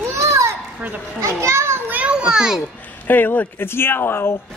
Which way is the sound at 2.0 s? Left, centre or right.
Centre.